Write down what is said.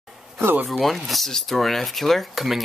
Hello everyone, this is Throwing Knife Killer coming